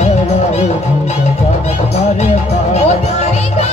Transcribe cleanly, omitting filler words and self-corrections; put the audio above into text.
ओ थारी।